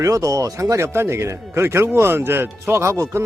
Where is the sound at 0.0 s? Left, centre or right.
Right.